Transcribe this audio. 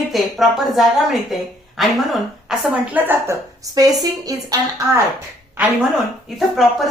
मिळते, प्रॉपर जागा मिळते. आणि म्हणून असं म्हटलं जातं, spacing is an art. आणि म्हणून इथं प्रॉपर.